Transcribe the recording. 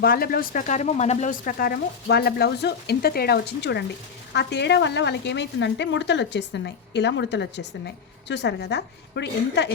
వాళ్ళ బ్లౌజ్ ప్రకారము మన బ్లౌజ్ ప్రకారము వాళ్ళ బ్లౌజు ఎంత తేడా వచ్చింది చూడండి. ఆ తేడా వల్ల వాళ్ళకి ఏమవుతుందంటే ముడతలు వచ్చేస్తున్నాయి. ఇలా ముడతలు వచ్చేస్తున్నాయి చూసారు కదా. ఇప్పుడు ఎంత